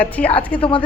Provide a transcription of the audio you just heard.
আজকে তোমাদের।